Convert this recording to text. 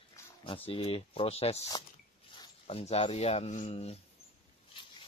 Masih proses pencarian.